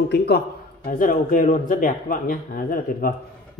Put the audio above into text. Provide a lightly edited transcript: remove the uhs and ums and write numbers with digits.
Kính co. Đấy, rất là ok luôn, rất đẹp các bạn nhé. Đấy, rất là tuyệt vời.